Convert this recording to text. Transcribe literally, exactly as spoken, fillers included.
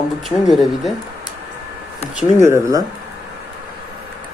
Bu kimin göreviydi? Bu kimin görevi lan?